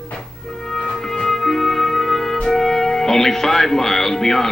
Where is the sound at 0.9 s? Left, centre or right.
Centre.